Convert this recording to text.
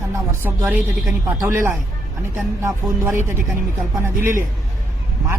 त्यांना व्हॉट्सअपद्वारे त्या ठिकाणी पाठवलेला आहे आणि त्यांना फोनद्वारे त्या ठिकाणी मी कल्पना दिलेली आहे.